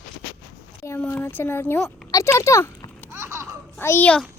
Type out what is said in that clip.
ഞാൻ മോനച്ഛൻ എറിഞ്ഞു. അടിച്ചോ അടിച്ചോ. അയ്യോ.